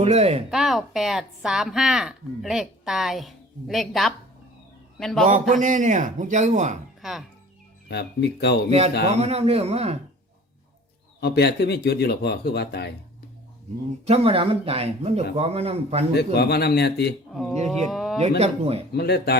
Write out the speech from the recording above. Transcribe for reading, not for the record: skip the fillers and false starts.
เลย 9835 เลขตาย เลขดับแม่นบอก บอกเพิ่นแน่เนี่ยฮู้จักอยู่บ่ ค่ะ ครับ มีเก้า มี แปด สาม ของมานำเรื่องมา เอาแปดคือมีจุดอยู่หรอพ่อ คือว่าตาย ธรรมดามันตาย มันจะขอมานำฝัน ได้ขอมานำแน่ติ เดี๋ยวเฮ็ด เดี๋ยวจัดหน่วย มันเลยตาย